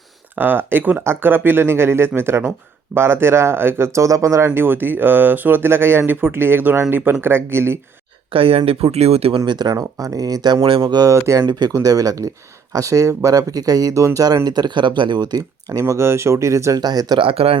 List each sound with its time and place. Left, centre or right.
0.3 s speech: right
8.3 s speech: right
9.5 s speech: right
9.7 s speech: right
11.0 s speech: right
14.4 s speech: right
15.8 s speech: right
16.8 s speech: right